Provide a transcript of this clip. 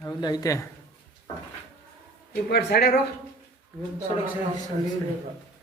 ಹೌದಾ, ಐತೆ. ಈ ಪಾಟ್ ಸಾಡ್ಯಾರು.